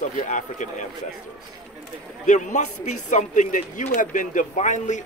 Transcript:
Of your African ancestors. There must be something that you have been divinely